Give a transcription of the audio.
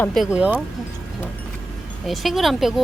안 빼고요. 네, 색을 안 빼고.